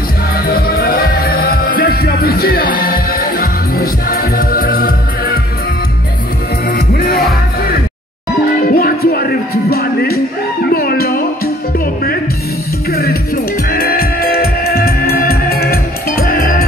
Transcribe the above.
Jeshi ya Busia. Watu wa Rift Valley, Molo, Bomet, Kericho.